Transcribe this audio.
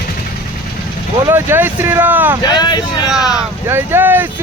बोलो जय श्रीराम. जय श्रीराम. जय जय.